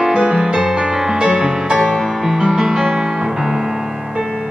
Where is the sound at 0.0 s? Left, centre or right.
Centre.